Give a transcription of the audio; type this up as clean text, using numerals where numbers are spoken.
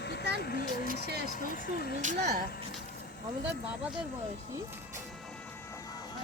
কি তার বিয়ে ইসে শ্বশুর, বুঝলা, আমাদের বাবাদের বয়সী।